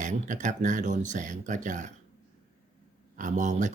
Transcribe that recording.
งนะครับนะโดนแสงก็จะ มองไม่